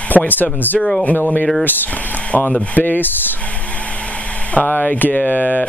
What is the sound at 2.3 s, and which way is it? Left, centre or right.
Speech, left.